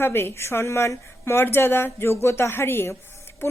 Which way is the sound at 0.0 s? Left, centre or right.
Left.